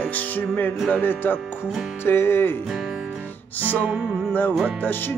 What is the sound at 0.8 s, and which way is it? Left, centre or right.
Speech, left.